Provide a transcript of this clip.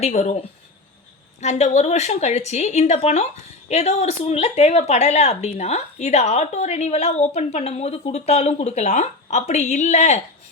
வரும். அந்த ஒரு வருஷம் கழித்து இந்த பணம் ஏதோ ஒரு சூழ்நிலை தேவைப்படலை அப்படின்னா இதை ஆட்டோ ரெனிவலாக ஓப்பன் பண்ணும் போது கொடுத்தாலும் கொடுக்கலாம். அப்படி இல்லை.